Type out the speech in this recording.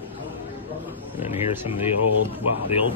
And then here's some of the old, wow, the old